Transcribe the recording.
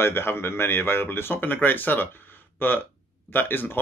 There haven't been many available. It's not been a great seller, but that isn't